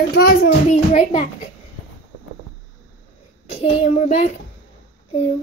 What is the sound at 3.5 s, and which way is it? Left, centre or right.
Child singing, left.